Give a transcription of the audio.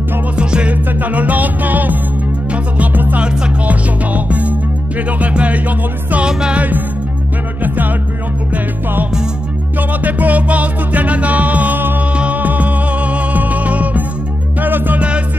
Comment surgit c'est à le lentement, quand ce drapeau sale s'accroche au vent. Et de réveil entre du sommeil, brume glaciale puis on trouve les formes. Comment tes beaux vents soutiennent la norme. Et le soleil.